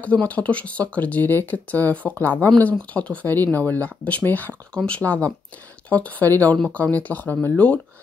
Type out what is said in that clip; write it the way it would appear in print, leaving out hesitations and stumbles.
ما تحطوش السكر direct فوق العظام، لازم تحطوا فرينه ولا باش ما يحرق لكمش العظم. تحطوا فرينه والمكونات الأخرى من الأول.